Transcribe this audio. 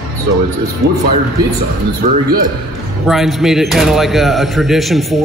So it's wood-fired pizza, and it's very good. Brian's made it kind of like a tradition for